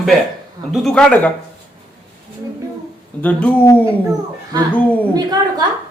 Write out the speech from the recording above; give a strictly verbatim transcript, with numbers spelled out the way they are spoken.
बे दुधू काढ का? Do do. मी काढू का?